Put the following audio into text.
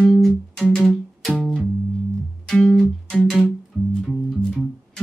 (no speech)